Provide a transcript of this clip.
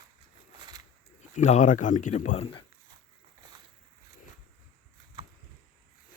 இந்த ஆறை காமிக்கிறேன் பாருங்கள்.